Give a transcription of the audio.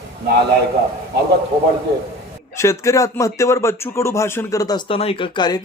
नालायका, मारू का थोबाडचे. शेतकरी आत्महत्येवर बच्चू कडू भाषण करत असताना एका.